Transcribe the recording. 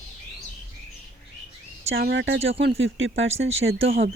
চামড়াটা যখন 50% সেদ্ধ হবে।